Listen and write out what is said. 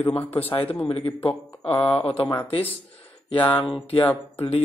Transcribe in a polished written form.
Rumah bos saya itu memiliki box otomatis yang dia beli.